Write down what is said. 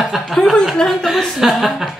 Ay, wait lang, tapos na.